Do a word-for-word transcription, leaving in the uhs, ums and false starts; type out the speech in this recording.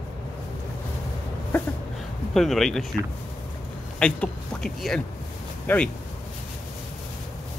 I'm playing the brightness, you. I stop fucking eating. Gary.